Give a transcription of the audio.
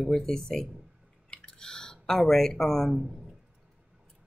What they say? All right.